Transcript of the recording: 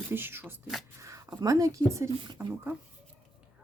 2006. А в мене який це рік? А ну-ка.